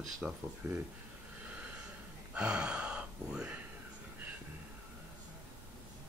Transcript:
Stuff up here. Ah, boy.